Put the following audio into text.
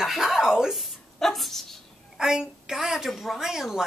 The house? I mean, God, after Brian left.